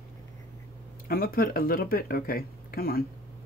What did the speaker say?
I'm going to put a little bit, okay, come on.